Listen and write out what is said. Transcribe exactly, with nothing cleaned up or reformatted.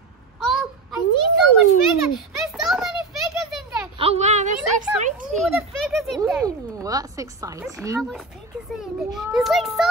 Oh, I see so much figures. There's so many figures in there. Oh wow, that's so exciting. All the figures in there. Ooh, that's exciting. Look how much figures are in there. There's like so